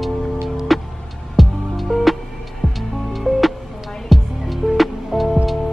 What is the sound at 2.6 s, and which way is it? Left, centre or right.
Music, left.